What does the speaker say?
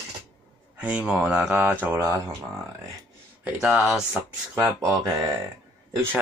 希望大家做啦，同埋記得 subscribe 我嘅 YouTube。